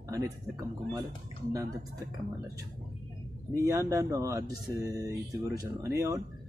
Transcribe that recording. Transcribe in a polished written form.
እኔ ተጠቀምኩ ማለት እናንተ ትጠቀማላችሁ። እኔ እያንዳንዱ አዲስ YouTuber ኦች አሉ። እኔ አሁን።